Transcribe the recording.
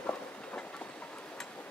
(no speech)